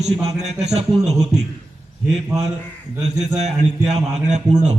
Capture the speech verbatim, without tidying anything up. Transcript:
मागण्या कशा पूर्ण होतील हे फार गरजेचं आहे आणि त्या मागण्या पूर्ण.